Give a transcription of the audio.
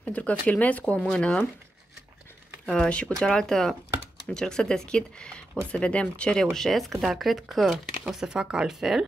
Pentru că filmez cu o mână și cu cealaltă încerc să deschid, o să vedem ce reușesc, dar cred că o să fac altfel.